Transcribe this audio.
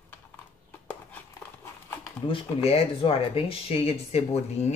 2 colheres, olha, bem cheia de cebolinha.